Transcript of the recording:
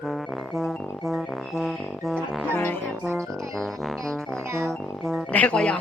เราเป็นทางที่ใด ได้คอยาว